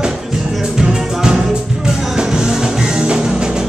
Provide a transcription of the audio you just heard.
To stand on solid ground.